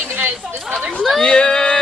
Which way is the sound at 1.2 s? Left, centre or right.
Left.